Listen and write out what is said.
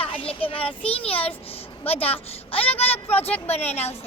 એટલે કે મારા સિનિયર્સ બધા અલગ અલગ પ્રોજેક્ટ બનાવીને આવશે.